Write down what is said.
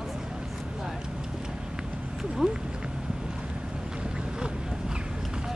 Come on.